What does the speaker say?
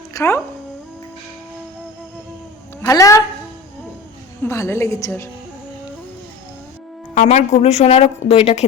খাও, ভালো ভালো লেগেছে ওর। আমার গুবলু সোনারও দইটা খেতে।